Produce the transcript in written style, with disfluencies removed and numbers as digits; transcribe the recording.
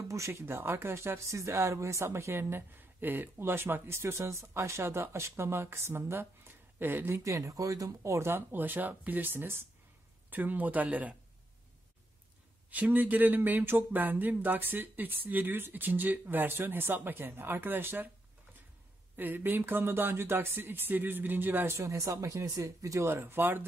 Bu şekilde arkadaşlar, siz de eğer bu hesap makinelerine ulaşmak istiyorsanız aşağıda açıklama kısmında linklerini koydum. Oradan ulaşabilirsiniz tüm modellere. Şimdi gelelim benim çok beğendiğim Daxi X700 ikinci versiyon hesap makinesi. Arkadaşlar, benim kanalımda daha önce Daxi X700 birinci versiyon hesap makinesi videoları vardı.